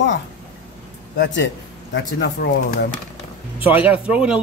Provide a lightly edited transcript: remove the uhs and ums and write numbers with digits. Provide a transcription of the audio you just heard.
That's it. That's enough for all of them. So I got to throw in a